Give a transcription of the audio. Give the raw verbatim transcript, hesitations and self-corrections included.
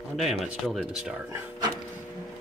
Oh, damn, it still didn't start.